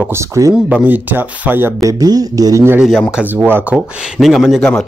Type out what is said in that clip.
Ku screen bamuyita Fire Baby, lyerinnya lye eryamukazibwako, naye nga amanya.